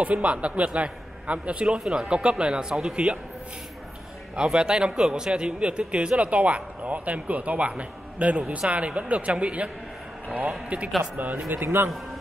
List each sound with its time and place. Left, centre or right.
0.0 s a man's voice: right
2.7 s speech: centre
4.4 s a man's voice: centre
10.7 s a man's voice: right